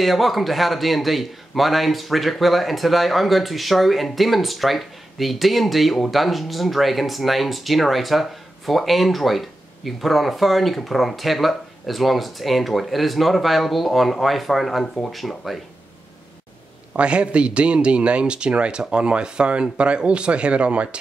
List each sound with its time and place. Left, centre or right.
0.0 s a man's voice: centre
16.9 s a man's voice: right